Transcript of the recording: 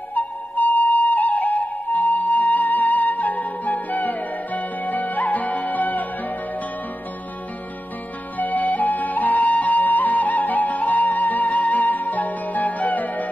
(no speech)